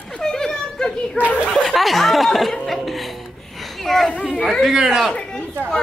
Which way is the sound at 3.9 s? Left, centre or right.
Centre.